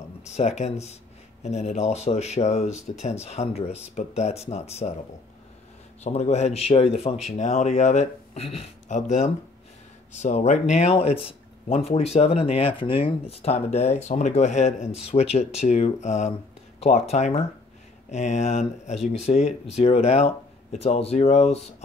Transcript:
seconds, and then it also shows the tens hundredths, but that's not settable. So I'm going to go ahead and show you the functionality of it, of them. So right now it's 1:47 in the afternoon. It's time of day. So I'm going to go ahead and switch it to clock timer. And as you can see, it zeroed out. It's all zeros.